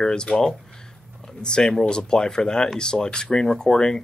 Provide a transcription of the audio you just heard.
Here as well. Same rules apply for that. You select screen recording.